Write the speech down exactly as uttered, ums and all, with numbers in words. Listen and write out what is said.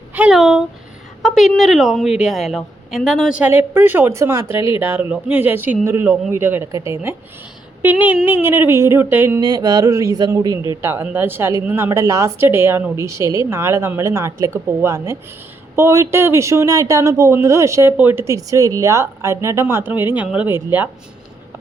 Hello, അപ്പോൾ ഇന്നൊരു long video ആയാലോ? എന്താണെന്ന് വെച്ചാൽ എപ്പോഴും ഷോർട്സ് മാത്രമല്ലേ ഇടാറുള്ളൂ. ഞാൻ വിചാരിച്ചു ഇന്നൊരു ലോങ് വീഡിയോ കിടക്കട്ടെ എന്ന്. പിന്നെ ഇന്ന് ഇങ്ങനെ ഒരു വീഡിയോ ഇട്ടതിന് വേറൊരു റീസൺ കൂടി ഉണ്ട് കേട്ടോ. എന്താ വെച്ചാൽ ഇന്ന് നമ്മുടെ ലാസ്റ്റ് ഡേ ആണ് ഒഡീഷയിൽ. നാളെ നമ്മൾ നാട്ടിലേക്ക് പോവാന്ന്. പോയിട്ട് വിഷുവിനായിട്ടാണ് പോകുന്നത്. പക്ഷേ പോയിട്ട് തിരിച്ച് വരില്ല. അരുണേട്ടൻ മാത്രം വരും, ഞങ്ങൾ വരില്ല.